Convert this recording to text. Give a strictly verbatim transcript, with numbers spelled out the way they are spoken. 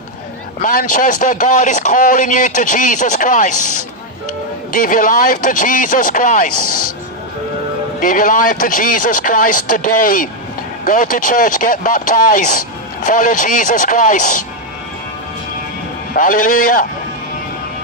Manchester, God is calling you to Jesus Christ. Give your life to Jesus Christ. Give your life to Jesus Christ today. Go to church, get baptized. Follow Jesus Christ. Hallelujah.